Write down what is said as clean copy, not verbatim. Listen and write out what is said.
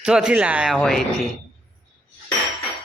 ચોથી લાયા હોય એથી.